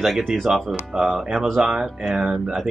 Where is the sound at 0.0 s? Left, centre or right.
Centre.